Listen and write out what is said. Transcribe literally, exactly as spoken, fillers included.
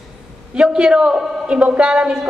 Yo quiero invocar a mis